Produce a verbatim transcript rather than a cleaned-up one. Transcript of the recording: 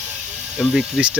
MV crystal.